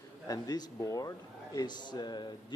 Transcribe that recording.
And this board is